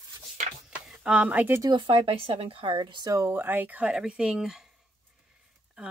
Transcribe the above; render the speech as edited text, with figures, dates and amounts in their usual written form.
I did do a 5x7 card, so I cut everything.